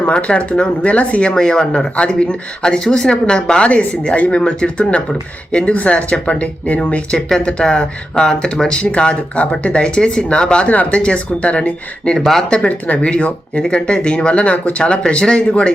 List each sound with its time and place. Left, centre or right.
0.1 s speech: left
1.3 s speech: centre
12.1 s speech: centre
12.5 s speech: left